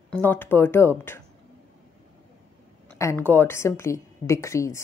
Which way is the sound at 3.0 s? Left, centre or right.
Centre.